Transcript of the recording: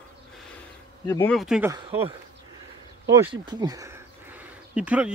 이게 몸에 붙으니까 씨, 이